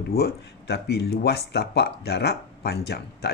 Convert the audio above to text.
Tapi luas tapak darab panjang. Tak.